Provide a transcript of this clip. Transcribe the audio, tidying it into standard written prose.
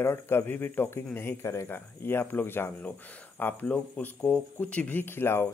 Parrot कभी भी talking नहीं करेगा, ये आप लोग जान लो। आप लोग उसको कुछ भी खिलाओ।